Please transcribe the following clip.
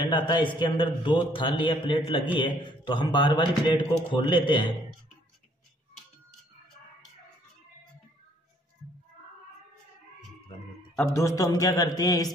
आता है, इसके अंदर दो थल या प्लेट लगी है, तो हम बाहर वाली प्लेट को खोल लेते हैं। अब दोस्तों हम क्या करते हैं, इस